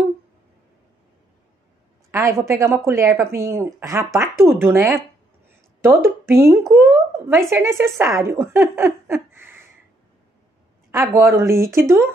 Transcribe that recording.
Ah, eu vou pegar uma colher pra mim rapar tudo, né? Todo pingo vai ser necessário. Agora o líquido.